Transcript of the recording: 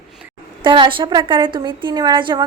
तर अशा प्रकारे तुम्ही 3 वेळा जेव्हा